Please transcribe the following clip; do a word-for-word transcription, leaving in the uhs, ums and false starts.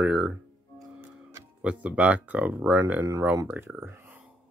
With the back of Wrenn and Realmbreaker.